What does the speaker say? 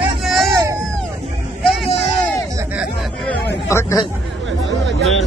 Ok.